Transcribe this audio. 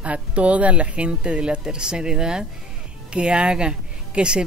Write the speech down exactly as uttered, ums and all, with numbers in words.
A toda la gente de la tercera edad que haga, que se